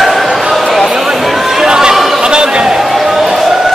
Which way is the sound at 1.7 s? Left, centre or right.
Right.